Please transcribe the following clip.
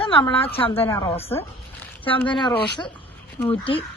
നമ്മളാ ചന്ദന റോസ്. ചന്ദന റോസ് 100.